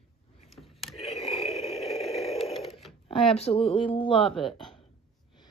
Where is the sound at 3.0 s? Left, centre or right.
Centre.